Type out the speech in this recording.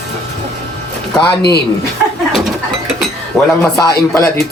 Kanin. Walang masaing pala dito.